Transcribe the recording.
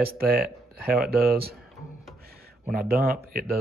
That's that, how it does. When I dump, it does.